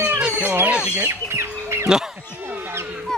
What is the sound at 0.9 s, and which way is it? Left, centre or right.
Chicken, right.